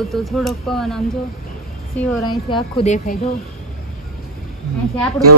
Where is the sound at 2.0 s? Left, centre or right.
Centre.